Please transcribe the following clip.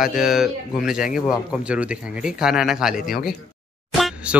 बाद घूमने जाएंगे, वो आपको हम ज़रूर दिखाएंगे, ठीक। खाना आना खा लेते हैं, ओके। सो।